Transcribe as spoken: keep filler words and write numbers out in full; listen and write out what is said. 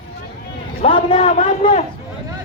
मागण्या मान्य.